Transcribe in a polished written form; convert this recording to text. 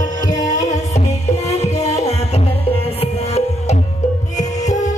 Gagah perkasa.